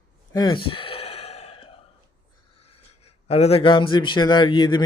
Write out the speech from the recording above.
Evet. Arada Gamze bir şeyler yedi mi?